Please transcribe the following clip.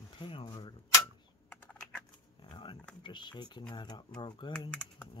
Paint all over the place. Now, and I'm just shaking that up real good.